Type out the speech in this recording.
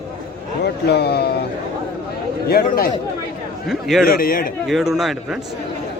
రోట్లు 7 ఉన్నాయి. 7. 7. 7 ఉన్నాయండి ఫ్రెండ్స్.